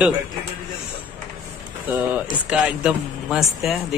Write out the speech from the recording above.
तो इसका एकदम मस्त है।